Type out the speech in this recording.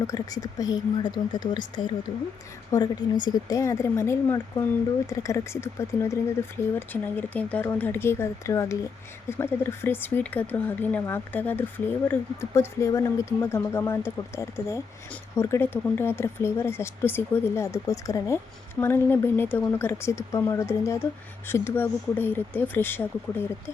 ಕರಗಿಸಿ ತುಪ್ಪ ಹೇಗೆ ಮಾಡೋದು ಅಂತ ತೋರಿಸ್ತಾ ಇರೋದು. ಹೊರಗಡೆಯೂ ಸಿಗುತ್ತೆ, ಆದರೆ ಮನೇಲಿ ಮಾಡಿಕೊಂಡು ಈ ಥರ ಕರಗಿಸಿ ತುಪ್ಪ ತಿನ್ನೋದ್ರಿಂದ ಅದು ಫ್ಲೇವರ್ ಚೆನ್ನಾಗಿರುತ್ತೆ. ಎಂತಾದ್ರು ಒಂದು ಅಡುಗೆಗಾದರೂ ಆಗಲಿ, ಅಕಸ್ಮಾತ್ ಯಾವ್ದಾದ್ರು ಫ್ರೀ ಸ್ವೀಟ್ಗಾದರೂ ಆಗಲಿ, ನಾವು ಹಾಕಿದಾಗ ಅದ್ರ ಫ್ಲೇವರ್, ತುಪ್ಪದ ಫ್ಲೇವರ್ ನಮಗೆ ತುಂಬ ಘಮ ಘಮ ಅಂತ ಕೊಡ್ತಾ ಇರ್ತದೆ. ಹೊರಗಡೆ ತೊಗೊಂಡ್ರೆ ಆ ಥರ ಫ್ಲೇವರ್ ಅಷ್ಟು ಸಿಗೋದಿಲ್ಲ. ಅದಕ್ಕೋಸ್ಕರನೇ ಮನೇಲಿನೇ ಬೆಣ್ಣೆ ತೊಗೊಂಡು ಕರಗಿಸಿ ತುಪ್ಪ ಮಾಡೋದ್ರಿಂದ ಅದು ಶುದ್ಧವಾಗೂ ಕೂಡ ಇರುತ್ತೆ, ಫ್ರೆಶ್ ಆಗು ಕೂಡ ಇರುತ್ತೆ.